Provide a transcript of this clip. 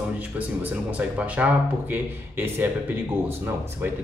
De tipo assim, você não consegue baixar porque esse app é perigoso. Não, você vai ter